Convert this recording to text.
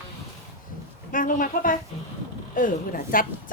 มาลงมาเข้าไป เออคุณอ่ะจัด